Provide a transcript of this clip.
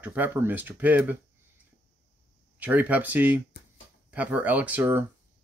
Pepper, Mr. Pibb, Cherry Pepsi, Pepper Elixir.